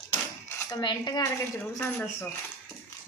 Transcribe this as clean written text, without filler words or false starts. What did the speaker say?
کمنٹ کر کے ضرور سانوں دسو۔